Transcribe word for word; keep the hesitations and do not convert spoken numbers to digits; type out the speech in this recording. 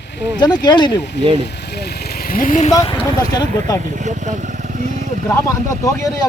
ಜನಕ್ಕೆ ಹೇಳಿ ನೀವು. ಹೇಳಿ. ನಿಮ್ಮಿಂದ ಇನ್ನೊಂದಷ್ಟು ಜನಕ್ಕೆ ಗೊತ್ತಾಗ್ಲಿ. ಈ ಗ್ರಾಮ ಅಂದ್ರೆ ತೋಗೇರಿಯ.